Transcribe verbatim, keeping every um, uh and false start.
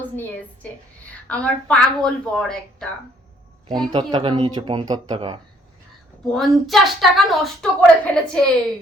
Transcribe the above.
নিয়ে এসছে আমার পাগল বর একটা। পঞ্চাশ টাকা নিয়েছে, পঞ্চাশ টাকা। পঞ্চাশ টাকা নষ্ট করে ফেলেছে।